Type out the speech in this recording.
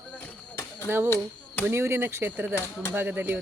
ನಾವು ಮುನಿಯೂರಿನ ಕ್ಷೇತ್ರದ ಮುಂಭಾಗದಲ್ಲಿ.